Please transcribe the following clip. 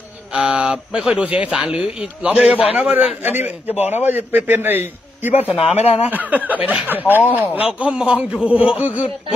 ไม่ค่อยดูเสียงอีสานหรือร้อง อย่าบอกนะว่าอันนี้อย่าบอกนะว่าจะไปเป็นไอ้อีวาสนาไม่ได้นะ ไม่ได้ อ๋อ เราก็มองอยู่ คือ